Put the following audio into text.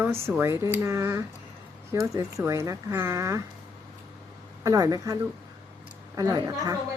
สวยด้วยนะ เคี้ยวสวยๆนะคะ อร่อยไหมคะลูก อร่อยเหรอคะ